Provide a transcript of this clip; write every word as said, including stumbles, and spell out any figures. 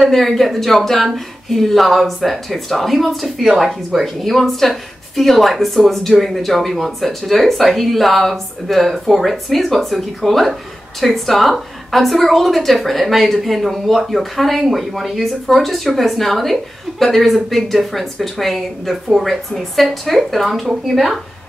In there and get the job done. He loves that tooth style. He wants to feel like he's working. He wants to feel like the saw's doing the job he wants it to do. So he loves the four Retsemi, is what Silky call it, tooth style. Um, so we're all a bit different. It may depend on what you're cutting, what you want to use it for, or just your personality. But there is a big difference between the four Retsemi set tooth that I'm talking about.